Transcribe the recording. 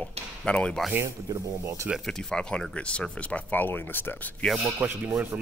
Not only by hand, but get a bowling ball to that 5500 grit surface by following the steps. If you have more questions, need more information,